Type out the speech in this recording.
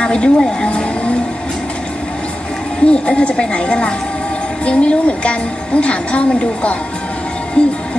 ไปด้วยอ่ะ นี่แล้วเธอจะไปไหนกันล่ะ ยังไม่รู้เหมือนกัน ต้องถามพ่อมันดูก่อน นี่